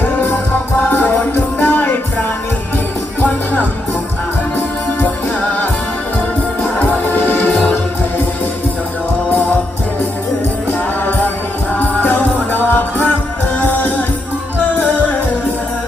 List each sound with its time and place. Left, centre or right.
1.5 s music: left
6.6 s music: left
11.8 s music: left